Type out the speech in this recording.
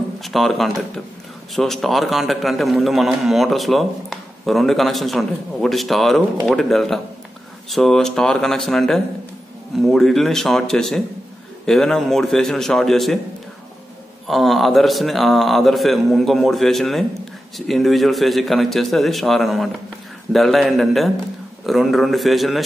Star contactor. So star contactor అంటే ముందు మనం మోటార్స్లో రెండు కనెక్షన్స్ ఉంటాయి, ఒకటి స్టారు, ఒకటి delta. So star connection అంటే మూడింటిని షార్ట్ చేసి, ఏదైనా మూడు ఫేస్ని షార్ట్ చేసి ఇంకో మూడు ఫేసుల్ని ఇండివిజువల్ ఫేస్కి కనెక్ట్ చేస్తే అది స్టార్ అనమాట. డెల్టా ఏంటంటే రెండు రెండు ఫేసుల్ని.